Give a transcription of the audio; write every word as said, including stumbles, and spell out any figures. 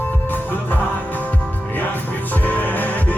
To tak, jakby ciebie.